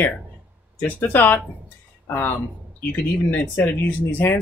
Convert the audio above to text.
Just a thought. You could even, instead of using these hand